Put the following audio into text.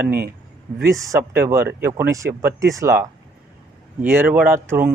यांनी 20 सप्टेंबर 1932ला येरवडा तुरुंग.